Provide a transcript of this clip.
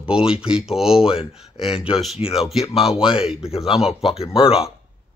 Bully people and just, you know, get my way because I'm a fucking Murdaugh.